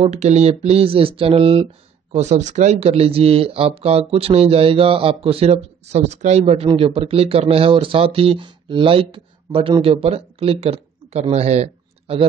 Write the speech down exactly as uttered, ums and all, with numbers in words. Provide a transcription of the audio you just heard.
के लिए प्लीज़ इस चैनल को सब्सक्राइब कर लीजिए। आपका कुछ नहीं जाएगा, आपको सिर्फ सब्सक्राइब बटन के ऊपर क्लिक करना है और साथ ही लाइक बटन के ऊपर क्लिक कर, करना है। अगर।